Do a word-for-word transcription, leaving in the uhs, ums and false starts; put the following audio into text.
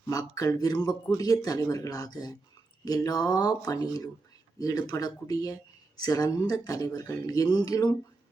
மக்கள் விரும்பக்கூடிய தலைவர்களாக எல்லா பணியிலும் ஈடுபடக்கூடிய சிறந்த தலைவர்கள் எங்கிலும்.